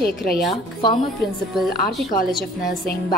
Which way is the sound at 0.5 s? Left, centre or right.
Centre.